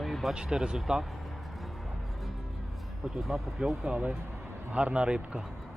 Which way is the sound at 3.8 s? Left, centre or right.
Centre.